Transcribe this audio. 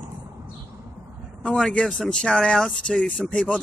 I want to give some shout outs to some people.